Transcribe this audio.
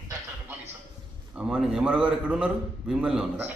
Morning sir. Morning. MRO గారు ఎక్కడున్నారు? భీమగల్లో ఉన్నారా?